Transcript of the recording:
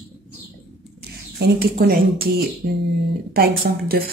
يعني كيكون عندي par exemple deux.